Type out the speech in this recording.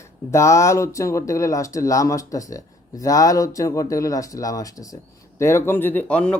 দাল উচ্চারণ করতে গেলে লাস্টে লাম আসতেছে, জাল উচ্চারণ করতে গেলে লাস্টে লাম আসতেছে। তো এরকম যদি অন্য